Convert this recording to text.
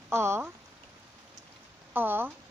O. O.